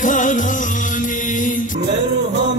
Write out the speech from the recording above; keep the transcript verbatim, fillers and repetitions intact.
Karani. Merhamet.